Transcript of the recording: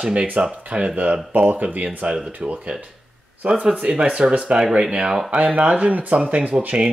It makes up kind of the bulk of the inside of the toolkit. So that's what's in my service bag right now. I imagine some things will change.